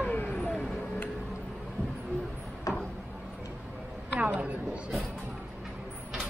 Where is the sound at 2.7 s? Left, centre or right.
Left.